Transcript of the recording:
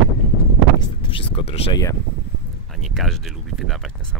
Niestety wszystko drożeje, a nie każdy lubi wydawać na sam